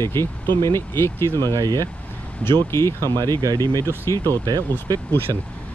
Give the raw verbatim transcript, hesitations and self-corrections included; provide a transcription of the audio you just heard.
देखी तो मैंने एक चीज़ मंगाई है जो कि हमारी गाड़ी में जो सीट होता है उस पर कुशन।